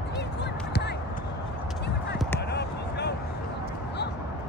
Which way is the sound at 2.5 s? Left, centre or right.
Left.